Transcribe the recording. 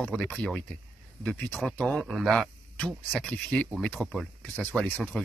Des priorités. Depuis 30 ans, on a tout sacrifié aux métropoles, que ce soit les centres.